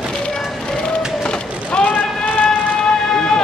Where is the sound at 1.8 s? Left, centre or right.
Left.